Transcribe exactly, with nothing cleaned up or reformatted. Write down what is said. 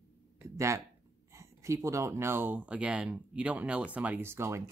That people don't know, again, you don't know what somebody is going